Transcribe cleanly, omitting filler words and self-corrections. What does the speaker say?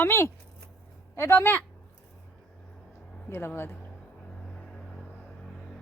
डॉमी, ए डोम्या, गेला बघा ते.